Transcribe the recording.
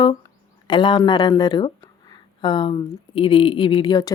ఎలా ఉన్నారు అందరూ? ఈ వీడియో.